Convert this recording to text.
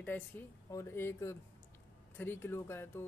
है इसकी और एक 3 किलो का है। तो।